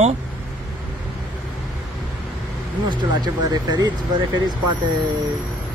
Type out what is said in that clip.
Nu știu la ce vă referiți, vă referiți poate.